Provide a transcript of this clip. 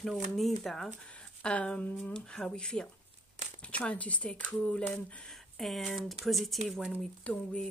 know neither how we feel. Trying to stay cool and positive when we don't really.